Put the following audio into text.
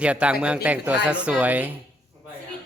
ที่ยวต่างเมืองแต่งตัวซะสวย